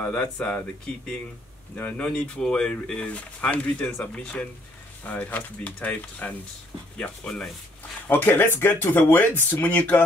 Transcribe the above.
That's the key thing. No need for a handwritten submission. It has to be typed and, yeah, online. Okay, let's get to the words, Simunyika.